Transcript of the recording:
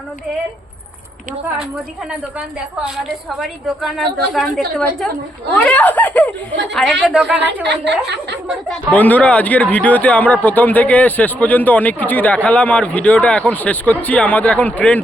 ননদের দোকান, মুদিখানা দোকান। দেখো আমাদের সবারই দোকান আর দোকান দেখতে পাচ্ছ। ওরে আরেকটা দোকান আছে বন্ধুরা। বন্ধুরা, আজকের ভিডিওতে আমরা প্রথম থেকে শেষ পর্যন্ত অনেক কিছুই দেখালাম, আর ভিডিওটা এখন শেষ করছি। আমাদের এখন ট্রেন।